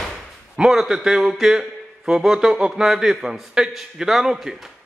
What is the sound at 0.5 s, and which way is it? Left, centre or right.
A man's voice, centre.